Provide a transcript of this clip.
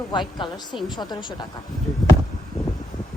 White colour same 1700 টাকা। জি।